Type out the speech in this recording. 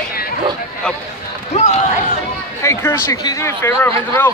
Up. Hey, Kirsten, can you do me a favor? I'm in the middle.